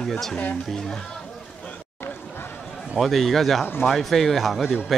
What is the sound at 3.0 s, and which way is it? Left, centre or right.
Speech, centre.